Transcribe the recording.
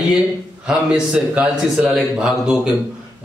ये हम इस कालसी शिलालेख भाग 2 के